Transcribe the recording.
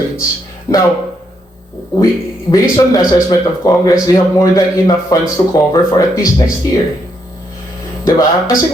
Rates. Now, based on the assessment of Congress, they have more than enough funds to cover for at least next year. 'Di ba? Kasi